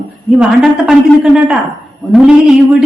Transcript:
നീ വേണ്ടാത്ത പണിക്ക് നിൽക്കണ്ടാട്ടാ. ഒന്നുമില്ലെങ്കിൽ ഈ വീട്ടിൽ.